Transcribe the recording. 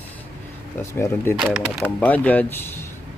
Tapos meron din tayo mga pambajaj.